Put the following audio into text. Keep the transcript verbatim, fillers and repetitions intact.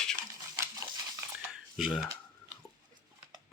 Że.